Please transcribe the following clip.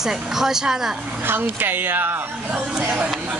食開餐啦！亨記啊！